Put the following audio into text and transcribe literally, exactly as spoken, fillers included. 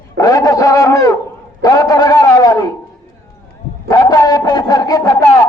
రైతు సోదరులు త్వర త్వరగా రావాలి. జత అయిపోయేసరికి జత.